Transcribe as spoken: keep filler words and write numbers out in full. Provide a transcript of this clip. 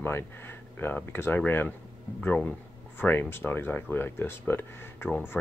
Mine, uh, because I ran drone frames, not exactly like this, but drone frames.